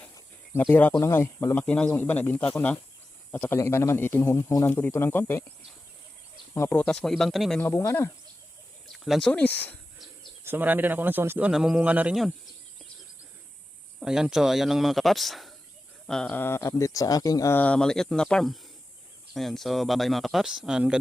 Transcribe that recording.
Napira ko na nga eh. Malumaki na yung iba, nabinta ko na. At saka yung iba naman, ipinhunan ko dito ng konti. Mga prutas ko ibang tanim, may mga bunga na. Lansones. So marami rin akong lansones doon, namumunga na rin yun. Ayan, so ayan lang mga kapaps. Update sa aking maliit na farm. Ayan, so bye bye mga kapaps. And God